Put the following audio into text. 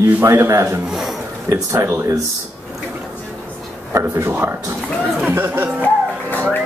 You might imagine its title is Artificial Heart.